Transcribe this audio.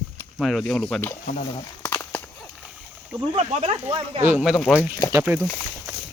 ไม่เราเดี๋ยวลูกปลาดุก ทำได้เลยครับ ตัวมึงก็ปล่อยไปละตัวมึง เออไม่ต้องปล่อยจับเลยตุ้ม